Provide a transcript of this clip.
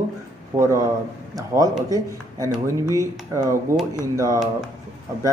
For a hall. Okay, and when we go in the back.